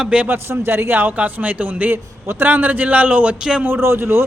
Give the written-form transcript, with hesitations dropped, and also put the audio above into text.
బీభత్సం జరిగే అవకాశం అయితే ఉంది. ఉత్తరాంధ్ర జిల్లాలో వచ్చే 3 రోజులు.